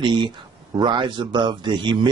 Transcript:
Rise above the humidity.